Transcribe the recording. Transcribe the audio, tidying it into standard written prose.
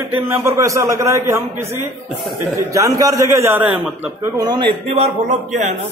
Team member को ऐसा लग रहा है कि हम किसी जानकार जगह जा रहे हैं, मतलब क्योंकि उन्होंने इतनी बार फॉलोअप किया है ना।